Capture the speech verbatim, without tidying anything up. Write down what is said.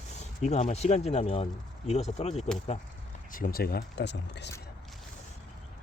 이거 아마 시간 지나면 익어서 떨어질 거니까 지금 제가 따서 먹겠습니다.